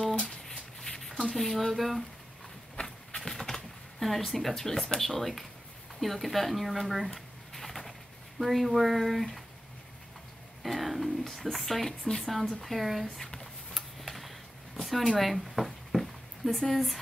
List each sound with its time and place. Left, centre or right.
0.1 s a sound: left
0.7 s a sound: centre
1.3 s speech: centre
2.7 s run: left
3.2 s bird: centre
4.0 s speech: centre
7.2 s a sound: centre
8.4 s speech: centre
10.6 s speech: centre
13.0 s speech: centre
13.7 s tick-tock: centre
14.8 s a sound: centre
16.5 s speech: centre